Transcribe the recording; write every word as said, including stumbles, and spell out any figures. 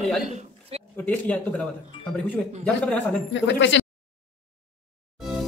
और टेस्ट किया तो गला हुआ था, हम बड़े खुश हुए। जब उसका बनाया सालन तो।